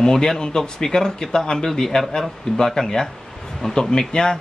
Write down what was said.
Kemudian untuk speaker kita ambil di RR di belakang ya. Untuk mic-nya